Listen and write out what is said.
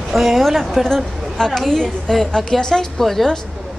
Hola, perdón. Aquí asáis pollos.